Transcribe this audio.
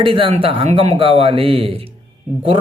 గాడిదంత అంగము కావాలి.